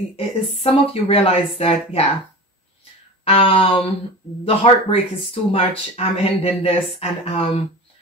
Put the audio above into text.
Some of you realize that, yeah, the heartbreak is too much. I'm ending this, and